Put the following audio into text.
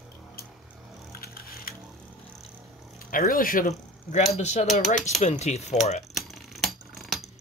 I really should have grabbed a set of right spin teeth for it.